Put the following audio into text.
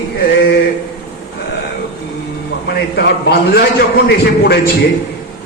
মানে তার বাংলায় যখন এসে পড়েছে।